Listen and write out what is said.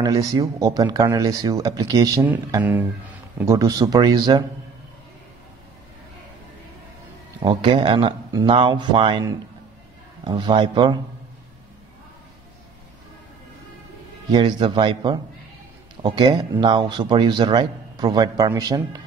KernelSU, open KernelSU application and go to super user. Okay, and now find Viper. Here is the Viper. Okay, now super user right, provide permission.